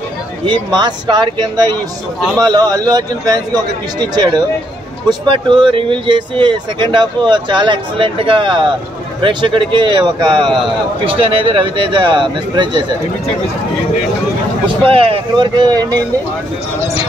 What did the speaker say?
ఈ mass star కింద ఈ సినిమాలో అల్లు అర్జున్ ఫ్యాన్స్ కి ఒక ట్విస్ట్ ఇచ్చాడు. పుష్ప 2 రివీల్ చేసి సెకండ్ హాఫ్ చాలా ఎక్సలెంట్ గా ప్రేక్షకుడికి ఒక ట్విస్ట్ అనేది రవితేజ మిస్ప్రైజ్ చేశాడు. పుష్ప ఎక్కడి వరకు ఎండ్ అయింది?